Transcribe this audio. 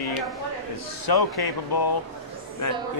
Is so capable that, you